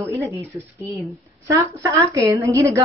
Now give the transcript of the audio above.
Ilagay sa skin. Sa akin, ang ginagawa